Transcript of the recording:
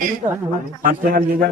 Personal যে যার।